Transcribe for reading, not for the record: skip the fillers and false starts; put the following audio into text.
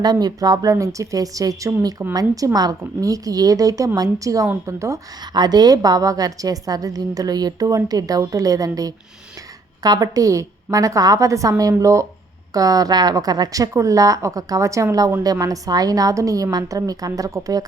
మీ problem నుంచి face చేయొచ్చు. మీకు మంచి మార్గం, మీకు ఏదైతే మంచిగా ఉంటుందో అదే బాబాగారు చేస్తారు. దీంట్లో ఎటువంటి డౌట్ లేదండి. కాబట్టి మనకు ఆపద సమయంలో ఒక రక్షకుల్లా, ఒక కవచంలా ఉండే మన సాయినాథుని ఈ మంత్రం మీకు అందరికి ఉపయోగ.